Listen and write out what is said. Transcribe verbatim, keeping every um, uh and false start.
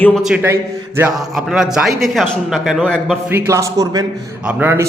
নিয়ম হচ্ছে এটাই যে আ- আপনারা যাই দেখে আসুন না কেন, একবার ফ্রি ক্লাস করবেন আপনারা।